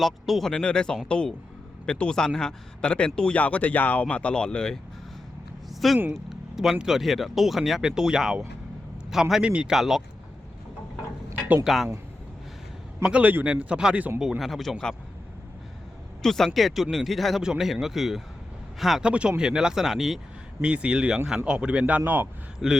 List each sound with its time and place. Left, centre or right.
0.0 s speech: centre
0.5 s speech: centre
5.8 s a man's voice: centre
9.5 s speech: centre
9.7 s speech: centre
11.6 s speech: centre
13.0 s a man's voice: centre
14.2 s speech: centre
16.2 s speech: centre
19.0 s speech: centre
20.6 s speech: centre
22.6 s speech: centre